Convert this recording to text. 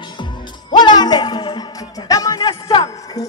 Hold on there. That man is strong.